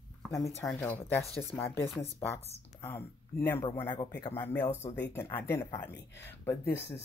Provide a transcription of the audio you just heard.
Let me turn it over. That's just my business box number when I go pick up my mail so they can identify me. But this is